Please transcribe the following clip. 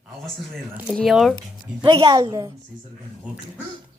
Geliyor ve geldi.